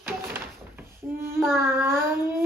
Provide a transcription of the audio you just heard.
Mom.